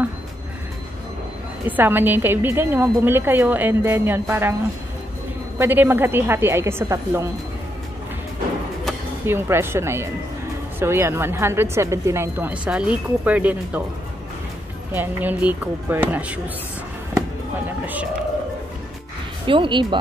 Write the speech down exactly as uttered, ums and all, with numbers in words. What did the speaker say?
Isama niyo yung kaibigan niyo, bumili kayo, and then yun, parang pwede kayo maghati-hati ay kasi tatlong yung presyo na yun. So, yan, one hundred seventy-nine tong isa. Lee Cooper din to. Yan, yung Lee Cooper na shoes. Maganda siya. Yung iba,